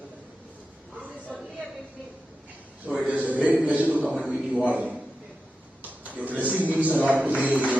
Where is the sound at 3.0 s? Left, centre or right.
Right.